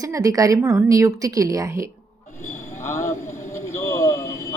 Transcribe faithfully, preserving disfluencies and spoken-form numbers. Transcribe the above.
अधिकारी म्हणून नियुक्ती केली आहे. हा जो.